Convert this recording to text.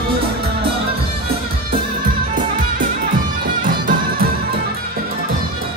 (no speech)